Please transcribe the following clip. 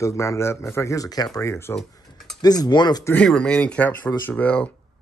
Those mounted up. Matter of fact, here's a cap right here. So this is one of three remaining caps for the Chevelle.